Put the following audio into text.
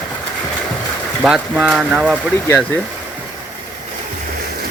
બાથમાં નાવા પડી ગયા છે.